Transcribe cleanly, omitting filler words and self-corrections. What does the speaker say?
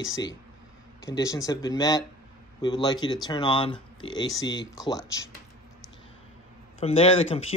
AC. Conditions have been met. We would like you to turn on the AC clutch. From there, the computer